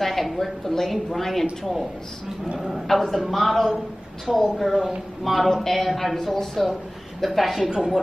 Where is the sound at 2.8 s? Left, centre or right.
Centre.